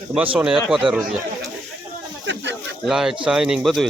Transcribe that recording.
271 રૂપિયા. Light, shining બધું.